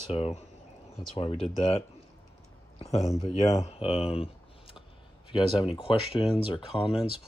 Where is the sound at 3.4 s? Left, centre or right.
Centre.